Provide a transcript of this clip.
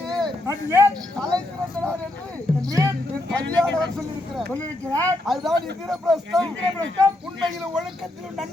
நாட்டிலே தலை சிறந்த நாடு என்று என் பள்ளியானவர் சொல்லியிருக்கிறார். சொல்லியிருக்கிறார். அதுதான் இந்திரபிரஸ்தம். இந்திரபிரஸ்தம். உண்மையிலும் ஒழுக்கத்திலும்.